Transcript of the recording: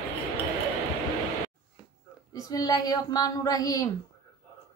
বিসমিল্লাহির রহমানির রহিম।